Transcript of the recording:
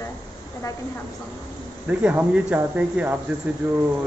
That I can help someone. देखिए, हम ये चाहते हैं कि आप जैसे जो